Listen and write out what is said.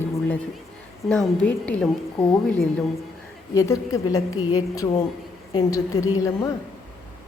உள்ளது. நாம் வீட்டிலும் கோவிலிலும் எதற்கு விளக்கு ஏற்றுவோம் என்று தெரியலுமா?